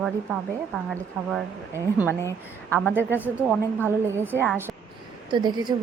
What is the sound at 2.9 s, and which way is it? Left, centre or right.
A woman's voice, centre.